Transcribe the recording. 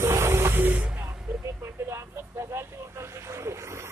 అందరికీ ప్రతి దాంట్లో స్పెషాలిటీ ఉండాలి మీకు.